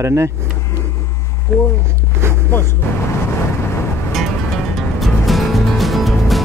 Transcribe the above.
Né?